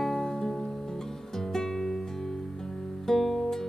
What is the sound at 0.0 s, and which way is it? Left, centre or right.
Music, centre.